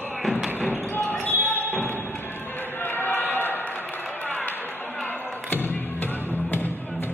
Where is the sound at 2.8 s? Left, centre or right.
Left.